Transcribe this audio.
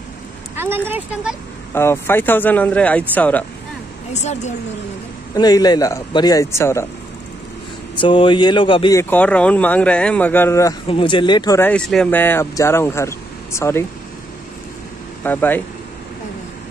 ಹಂಗಂದ್ರೆ ಎಷ್ಟು ಅಂಕಲ್? 5000 ಅಂದ್ರೆ 5000. 5700. नहीं, ಇಲ್ಲ ಇಲ್ಲ, ಬರೀ 5000। सो ये लोग अभी एक और राउंड मांग रहे हैं, मगर मुझे लेट हो रहा है, इसलिए मैं अब जा रहा हूँ घर। Sorry, bye bye.